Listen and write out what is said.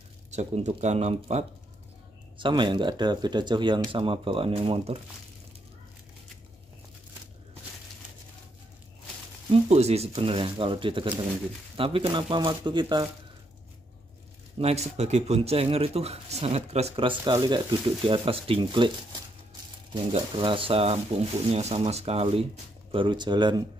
Jok untuk K64 sama ya, nggak ada beda jauh yang sama bawaannya motor. Empuk sih sebenarnya kalau ditekan-tekan gini, tapi kenapa waktu kita naik sebagai boncenger itu sangat keras-keras sekali, kayak duduk di atas dingklik yang nggak kerasa empuk-empuknya sama sekali. Baru jalan.